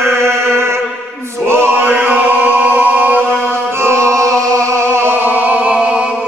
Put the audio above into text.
Svoju.